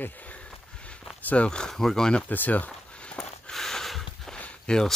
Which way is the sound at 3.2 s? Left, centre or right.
Centre.